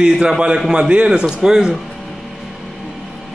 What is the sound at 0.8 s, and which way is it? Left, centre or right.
Speech, right.